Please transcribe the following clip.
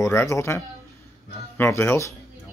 Drive the whole time? No. Going up the hills?